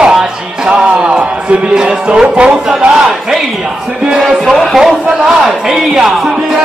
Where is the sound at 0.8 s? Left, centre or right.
Right.